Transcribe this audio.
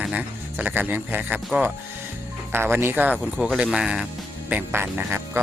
นะสำหรับการเลี้ยงแพะครับก็ วันนี้ก็คุณครูก็เลยมาแบ่งปันนะครับก็